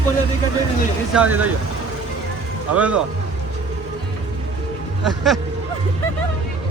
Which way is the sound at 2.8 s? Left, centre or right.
Centre.